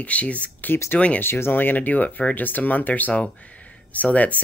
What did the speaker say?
She keeps doing it. She was only going to do it for just a month or so. So that